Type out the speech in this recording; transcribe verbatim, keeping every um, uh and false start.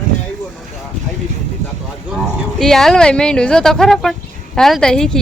એ હાલવાય માંડ્યું જો તો ખરા, પણ હાલતા શીખી.